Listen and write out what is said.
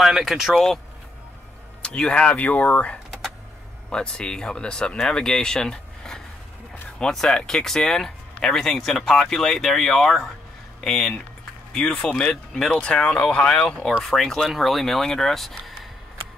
Climate control. You have your, let's see, open this up, navigation. Once that kicks in, everything's going to populate. There you are in beautiful Middletown, Ohio, or Franklin, really, mailing address.